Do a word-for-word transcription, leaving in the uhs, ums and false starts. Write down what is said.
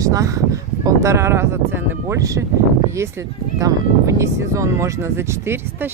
В полтора раза цены больше. Если там вне сезон можно за четыреста.